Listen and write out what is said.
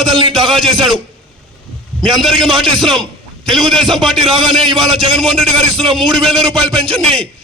దగా చేశాడు. మీ అందరికీ మాట ఇస్తున్నాం, తెలుగుదేశం పార్టీ రాగానే ఇవాళ జగన్మోహన్ రెడ్డి గారు ఇస్తున్న 3,000 రూపాయల పెన్షన్ ని